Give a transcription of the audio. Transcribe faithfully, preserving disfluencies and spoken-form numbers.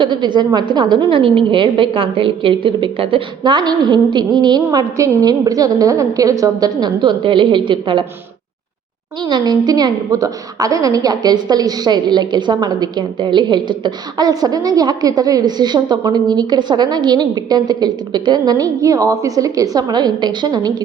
Resign ಮಾಡ್ತೀನಿ, ಅದನ್ನು ನಾನು ನಿನಗೆ ಹೇಳಬೇಕಾ ಅಂತ ಹೇಳಿ ಕೇಳ್ತಿರ್ಬೇಕಾದ್ರೆ, ನಾನು ನಿನ್ನ ಹೆಂಡತಿ, ನೀನು ಏನು ಮಾಡ್ತೀಯ ನೀನೇನು ಬಿಡ್ತೀಯ ಅದನ್ನೆಲ್ಲ ನಾನು ಕೇಳೋ ಜವಾಬ್ದಾರಿ ನಂದು ಅಂತ ಹೇಳಿ ಹೇಳ್ತಿರ್ತಾಳೆ. ನೀನು ನನ್ನ ಹೆಂಡ್ತಿನೇ ಆಗಿರ್ಬೋದು, ಆದರೆ ನನಗೆ ಆ ಕೆಲಸದಲ್ಲಿ ಇಷ್ಟ ಇರಲಿಲ್ಲ ಕೆಲಸ ಮಾಡೋದಕ್ಕೆ ಅಂತ ಹೇಳಿ ಹೇಳ್ತಿರ್ತಾರೆ. ಅಲ್ಲ, ಸಡನ್ನಾಗಿ ಯಾಕೆ ಈ ಥರ ಡಿಸಿಷನ್ ತೊಗೊಂಡು ನೀನು ಈ ಕಡೆ ಸಡನ್ನಾಗಿ ಏನಕ್ಕೆ ಬಿಟ್ಟೆ ಅಂತ ಕೇಳ್ತಿರ್ಬೇಕಾದ್ರೆ, ನನಗೆ ಆಫೀಸಲ್ಲಿ ಕೆಲಸ ಮಾಡೋ ಇಂಟೆನ್ಷನ್ ನನಗೆ.